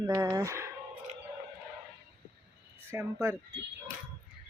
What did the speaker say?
இந்த செம்பருத்தி.